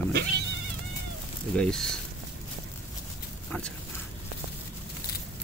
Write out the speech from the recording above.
Guys.